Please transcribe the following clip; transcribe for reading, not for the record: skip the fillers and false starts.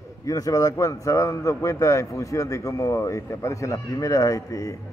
Y uno se va dando cuenta en función de cómo aparecen las primeras.